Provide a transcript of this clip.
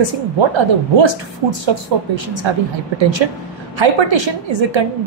Discussing what are the worst foodstuffs for patients having hypertension. Hypertension is a